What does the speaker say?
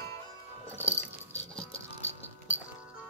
(no speech)